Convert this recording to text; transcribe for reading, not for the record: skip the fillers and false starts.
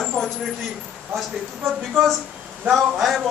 Unfortunately, asked it, but because now I have.